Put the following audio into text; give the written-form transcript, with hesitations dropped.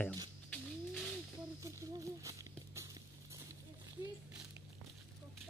ऊपर ऊपर चला गया।